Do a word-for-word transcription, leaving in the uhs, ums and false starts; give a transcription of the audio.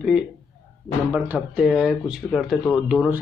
भी नंबर थपते हैं, कुछ भी करते हैं तो दोनों।